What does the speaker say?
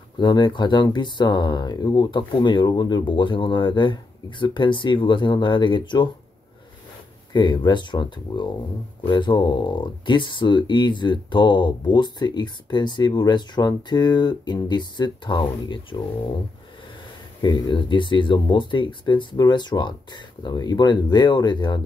그 다음에 가장 비싼, 이거 딱 보면 여러분들 뭐가 생각나야 돼? expensive가 생각나야 되겠죠? 오케이, restaurant고요. 그래서 this is the most expensive restaurant in this town이겠죠. 오케이, 그래서 this is the most expensive restaurant. 그 다음에 이번에는 where에 대한.